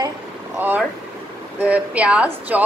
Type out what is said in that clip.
और प्याज चॉप।